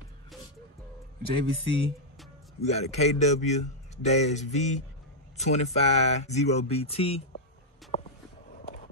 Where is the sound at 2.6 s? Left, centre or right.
Left.